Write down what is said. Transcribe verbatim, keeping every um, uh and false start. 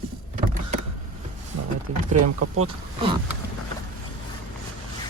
Давайте відкриємо капот.